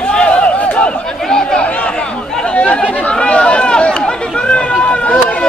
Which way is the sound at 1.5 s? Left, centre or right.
Left.